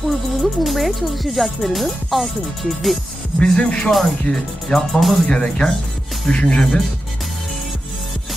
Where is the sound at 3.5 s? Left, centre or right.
Left.